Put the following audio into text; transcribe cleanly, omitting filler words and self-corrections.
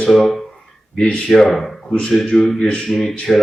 메시아 구세주 예수님이.